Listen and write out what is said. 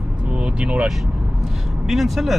din oraș. Bineînțeles.